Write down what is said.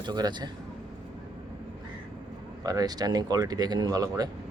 চোখের আছে। পায়রার স্ট্যান্ডিং কোয়ালিটি দেখে নিন ভালো করে।